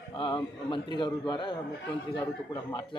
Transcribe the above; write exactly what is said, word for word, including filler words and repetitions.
మంత్రి గారు ద్వారా ముఖ్యమంత్రి గారితో కూడా మాట్లాడి.